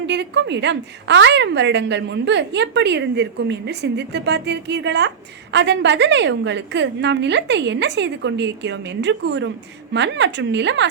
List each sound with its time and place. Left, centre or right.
0.1 s a woman's voice: right